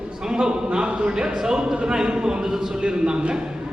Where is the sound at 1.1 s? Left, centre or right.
Centre.